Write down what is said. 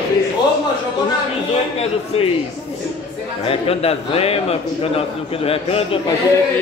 O Rio Besouro pesa 6. Recanto das Emas, com o canal do Recanto, a partir.